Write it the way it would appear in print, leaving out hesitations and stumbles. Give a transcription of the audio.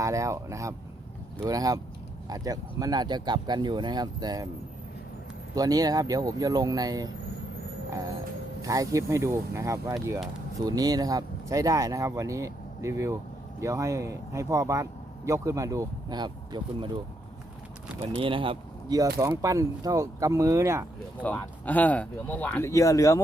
แล้วนะครับ ดูนะครับ มันอาจจะกลับกันอยู่นะครับ แต่ ตัวนี้นะครับ เดี๋ยวผมจะลงใน ท้ายคลิปให้ดูนะครับ ว่าเหยื่อสูตรนี้นะครับ ใช้ได้นะครับ วันนี้รีวิว เดี๋ยวให้พ่อบ้านยกขึ้นมาดูนะครับ ยกขึ้นมาดู วันนี้นะครับ เหยื่อสองปั้นเท่ากำมือเนี่ย เหลือเมื่อวาน เออ เหลือเมื่อวาน เหยื่อเหลือ